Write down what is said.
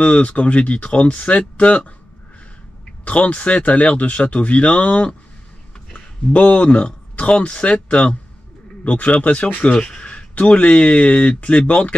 Meuse, comme j'ai dit, 37. 37 à l'aire de Châteauvillain. Beaune, 37. Donc j'ai l'impression que tous les bornes